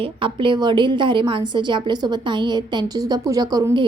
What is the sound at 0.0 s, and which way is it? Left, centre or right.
A woman's voice, centre.